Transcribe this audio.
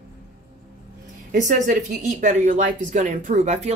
It says that if you eat better, your life is going to improve. I feel